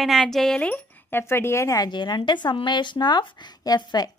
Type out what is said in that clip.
Add చేయాలి, ఎఫ్ఐడిఐని add చేయాలి. అంటే summation of f i.